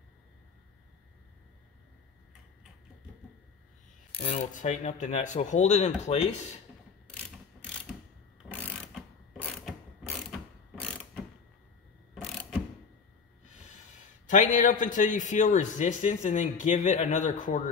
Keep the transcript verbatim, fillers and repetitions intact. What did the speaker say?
And then we'll tighten up the nut. So hold it in place. Tighten it up until you feel resistance and then give it another quarter.